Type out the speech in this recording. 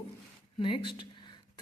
Next.